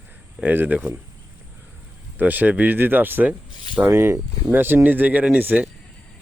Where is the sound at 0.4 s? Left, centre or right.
Right.